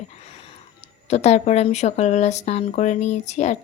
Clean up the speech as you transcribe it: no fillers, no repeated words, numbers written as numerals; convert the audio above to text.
তো তারপর আমি সকালবেলা স্নান করে নিয়েছি আর।